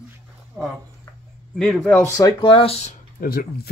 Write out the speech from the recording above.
Native Elf sight glass. It's